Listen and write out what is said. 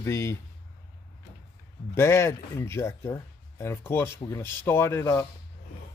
The bad injector, and of course we're going to start it up.